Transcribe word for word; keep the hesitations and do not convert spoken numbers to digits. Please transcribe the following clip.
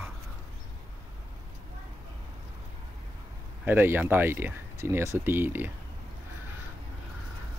还得养大一点，今年是第一年。